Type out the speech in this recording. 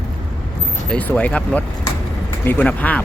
สวยๆครับรถ มีคุณภาพ